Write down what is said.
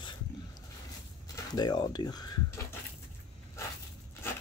They all do.